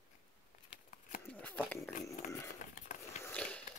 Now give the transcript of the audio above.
Another fucking green one.